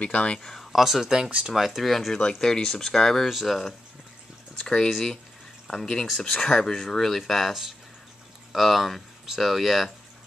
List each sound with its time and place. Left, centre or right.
0.0 s speech: left
0.4 s speech: centre
0.7 s speech: centre
2.4 s speech: centre
3.3 s speech: centre
4.6 s speech: centre
8.5 s speech: centre